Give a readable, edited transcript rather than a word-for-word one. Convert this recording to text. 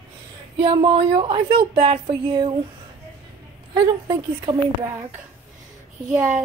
Yeah, Mario, I feel bad for you. I don't think he's coming back. Yeah.